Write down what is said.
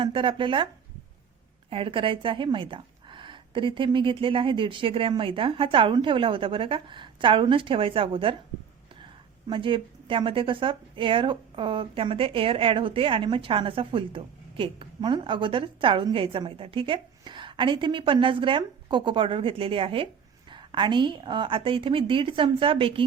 नंतर आपल्याला ॲड करायचा आहे मैदा. तर इथे मी घेतलेला आहे 150 ग्रॅम मैदा. हा चाळून ठेवला होता बरं का, चाळूनच ठेवायचा अगोदर, म्हणजे त्यामध्ये कसं त्यामध्ये एअर ॲड होते आणि मग छान असा फुलतो केक, म्हणून अगोदर चाळून घ्यायचा मैदा. ठीक आहे. आणि इथे मी 50 gram cocoa powder घेतलेली आहे. आणि आता इथे मी 1.5 चमचा बेकिंग